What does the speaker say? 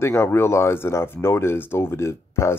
Thing I realized and I've noticed over the past